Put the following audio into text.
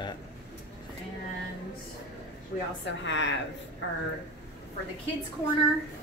And we also have our, for the kids corner,